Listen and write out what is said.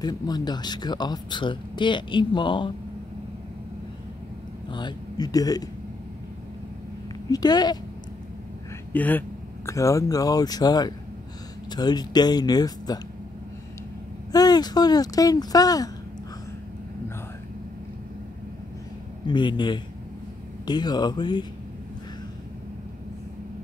Hvem mon der skal optræde der i morgen? Nej, i dag. I dag? Ja, klokken er over 12. Så er det dagen efter. Nej, jeg tror, det var dagen før. Nej. Men det er oppe, ikke?